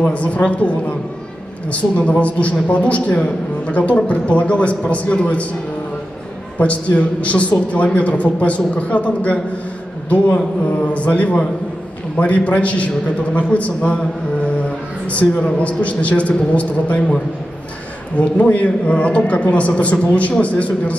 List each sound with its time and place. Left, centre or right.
0.1 s a man's voice: left
6.6 s a man's voice: left
15.0 s a man's voice: left
18.1 s a man's voice: left